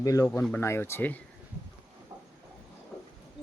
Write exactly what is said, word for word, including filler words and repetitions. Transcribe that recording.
તબેલો પણ બનાવ્યો છે.